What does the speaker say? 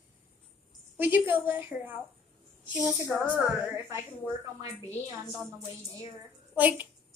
Will you go let her out? She wants to go outside. Sure, if I can work on my band on the way there. Like,